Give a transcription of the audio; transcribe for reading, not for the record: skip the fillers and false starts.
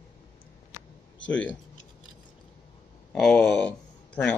So yeah, I'll print out.